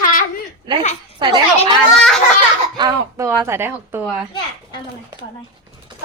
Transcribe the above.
ได้ใส่ได้หกอัน เอาหกตัวใส่ได้หกตัว เนี่ยเอามาหน่อยขอหน่อย